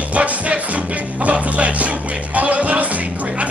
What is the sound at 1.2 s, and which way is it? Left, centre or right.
Music, right.